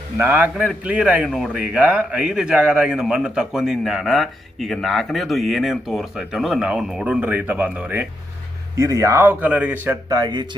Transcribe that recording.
ನಾಲ್ಕನೇದು ಕ್ಲಿಯರ್ ಆಗಿ ನೋಡ್ರಿ. ಈಗ ಐದು ಜಾಗದಾಗಿಂದ ಮಣ್ಣು ತಕ್ಕೊಂಡಿನ ನಾನು. ಈಗ ನಾಲ್ಕನೇದು ಏನೇನು ತೋರಿಸ್ತೈತೆ ಅನ್ನೋದು ನಾವು ನೋಡೋಣ ರೈತ ಬಾಂಧವ್ರಿ. ಇದು ಯಾವ ಕಲರಿಗೆ ಸೆಟ್ ಆಗಿ.